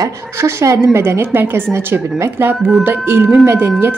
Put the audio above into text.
Şuşa şəhərini mədəniyyət mərkəzinə çevirməklə burada elmi mədəniyyət.